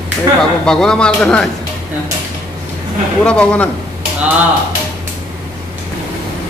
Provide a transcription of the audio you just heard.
भगोना मार देना आज। पूरा भगोना। हाँ।